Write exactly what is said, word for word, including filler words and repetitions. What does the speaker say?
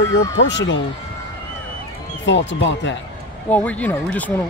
Your personal thoughts about that? Well, we, you know, we just want to.